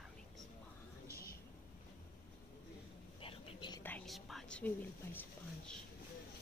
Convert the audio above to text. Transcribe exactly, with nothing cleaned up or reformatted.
Daming sponge. Pero bibili tayong sponge. We will buy sponge.